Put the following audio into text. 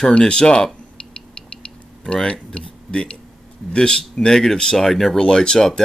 Turn this up, right? This negative side never lights up.